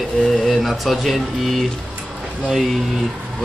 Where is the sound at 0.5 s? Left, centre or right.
Centre.